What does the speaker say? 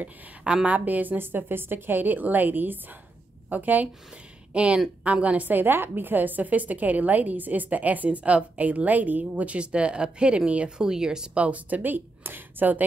At my business, Sophisticated Ladies, okay? And I'm going to say that because sophisticated ladies is the essence of a lady, which is the epitome of who you're supposed to be. So thank